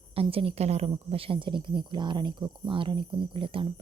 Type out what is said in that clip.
5 മണിക്ക് അലാറം വെക്കും, പക്ഷെ 5 മണിക്ക് നിൽക്കില്ല, 6 മണിക്ക് വെക്കും, 6 മണിക്ക് നിൽക്കില്ല. തണുപ്പ്.